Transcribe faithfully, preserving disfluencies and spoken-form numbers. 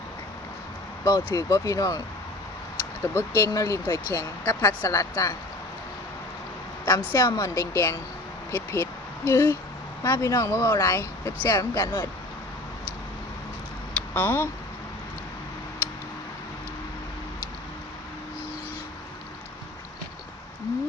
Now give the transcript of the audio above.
เว้าถืกบ่พี่น้อง ก็บ่เก่งเนาะลิ้นข้อยแข็งกับผักสลัดจ้า ตำแซลมอนแดงๆ เผ็ดๆยื้อมาพี่น้องบ่เว้าหลายแซ่บๆนำกันโลด อ๋อ อื